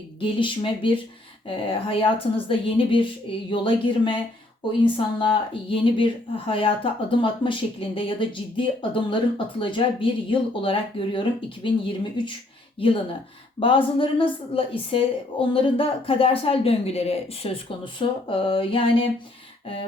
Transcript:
Gelişme, bir hayatınızda yeni bir yola girme, o insanla yeni bir hayata adım atma şeklinde ya da ciddi adımların atılacağı bir yıl olarak görüyorum 2023 yılını. Bazılarınızla ise onların da kadersel döngüleri söz konusu. Yani.